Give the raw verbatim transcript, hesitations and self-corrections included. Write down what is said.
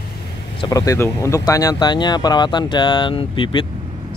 Seperti itu. Untuk tanya-tanya perawatan dan bibit.